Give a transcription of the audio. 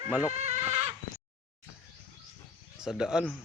Manok. Sa daan.